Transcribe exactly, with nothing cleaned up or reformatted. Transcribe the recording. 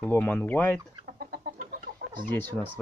Ломан White. Здесь у нас.